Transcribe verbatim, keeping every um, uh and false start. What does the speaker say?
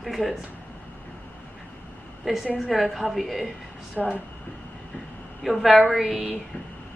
Because this thing's gonna cover you, so you're very.